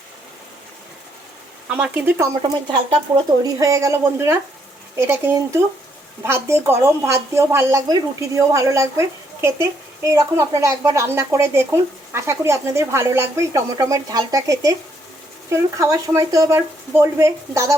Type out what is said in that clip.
আমার কিন্তু টমেটোমের ঝালটা পুরো তৈরি হয়ে গেল বন্ধুরা। এটা কিন্তু ভাত দিয়ে, গরম ভাত দিয়েও ভালো লাগবে, রুটি দিয়েও ভালো লাগবে খেতে। এইরকম আপনারা একবার রান্না করে দেখুন, আশা করি আপনাদের ভালো লাগবে এই টমেটোমের ঝালটা খেতে। চলুন, খাওয়ার সময় তো আবার বলবে দাদা।